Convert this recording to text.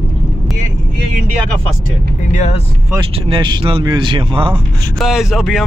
ये इंडिया का फर्स्ट है, India first national museum. हाँ गाइस, अभी हम।